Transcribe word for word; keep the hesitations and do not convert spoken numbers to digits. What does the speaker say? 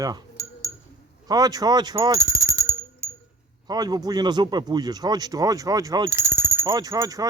Chodź, chodź, chodź. Chodź, bo później na zupę pójdziesz. Chodź tu, chodź, chodź, chodź. Chodź, chodź, chodź.